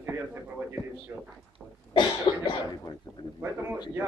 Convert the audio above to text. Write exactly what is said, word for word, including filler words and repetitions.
Конференции проводили и все. Поэтому я.